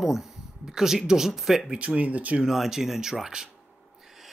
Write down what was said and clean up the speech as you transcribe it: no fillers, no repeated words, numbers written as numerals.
Because it doesn't fit between the two 19-inch racks.